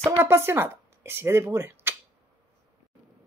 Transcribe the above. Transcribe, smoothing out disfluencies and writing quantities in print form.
Sono un'appassionata e si vede pure.